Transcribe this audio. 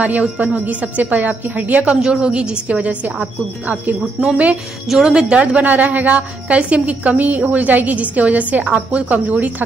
उत्पन्न होगी। सबसे पहले आपकी हड्डियां कमजोर होगी, जिसकी वजह से आपको आपके घुटनों में, जोड़ों में दर्द बना रहेगा। कैल्शियम की कमी हो जाएगी, जिसकी वजह से आपको कमजोरी,